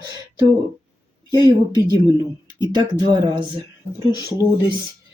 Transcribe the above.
То я його підімну. І так два рази. Пройшло десь.